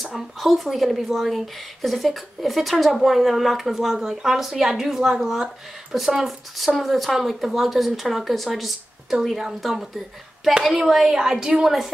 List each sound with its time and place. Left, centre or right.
0.0 s speech: centre